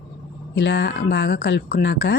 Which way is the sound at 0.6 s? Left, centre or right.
Left.